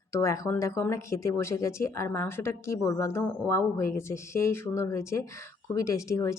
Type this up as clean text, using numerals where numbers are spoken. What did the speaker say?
তো এখন দেখো আমরা খেতে বসে গেছি, আর মাংসটা কি বলবো একদম ওয়াও হয়ে গেছে, সেই সুন্দর হয়েছে, খুবই টেস্টি হয়েছে।